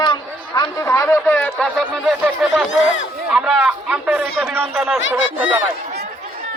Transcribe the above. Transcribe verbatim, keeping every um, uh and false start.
শান্তিভাবে যে দর্শক মন্ডলী দেখতে পাচ্ছে, আমরা আন্তরিক অভিনন্দন ও শুভেচ্ছা জানাই।